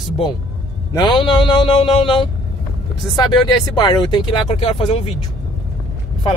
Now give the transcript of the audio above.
Bom. Não, não, não, não, não, não. Eu preciso saber onde é esse bar. Eu tenho que ir lá qualquer hora fazer um vídeo. Vou falar.